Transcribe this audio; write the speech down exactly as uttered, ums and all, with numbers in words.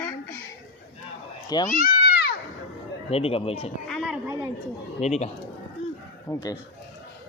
કેમ? વેદિકા બોલ છે. આ મારો ભાઈબંધ છે. વેદિકા, શું કહીશ?